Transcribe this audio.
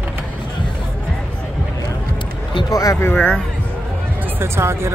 People everywhere. Just let y'all get